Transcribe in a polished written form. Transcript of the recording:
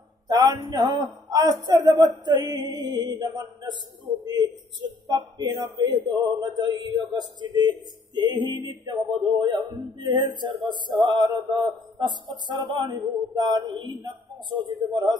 तान्यः आश्चर्यवच्चैनमन्यश्रुति श्रुत्वाप्येन वेदो न चैव कश्चित्। देहि नित्यमवधोऽयं देहे सर्वस्य भारत तस्मात् सर्वाणि भूतानि न त्वं शोचितुमर्हसि।